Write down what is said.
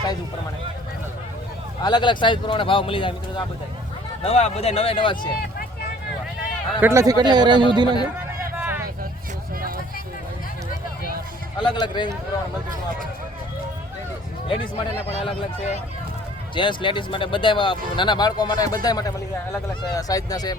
Size પ્રમાણે, અલગ અલગ સાઈઝ પ્રમાણે ભાવ મળી જાય મિત્રો. આ બધા નવા, બધા નવે નવા જ છે. કેટલાથી કેટલા રેન્જ સુધીના છે? અલગ અલગ રેન્જ પ્રમાણે મળતી આપણને. લેડીઝ માટેના પણ અલગ અલગ છે, જેન્ટ્સ લેડીઝ માટે બધા, નાના બાળકો માટે, બધા માટે મળી જાય. અલગ અલગ સાઈઝના છે.